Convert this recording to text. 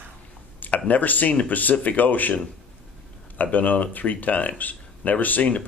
I've never seen the Pacific Ocean. I've been on it 3 times. Never seen the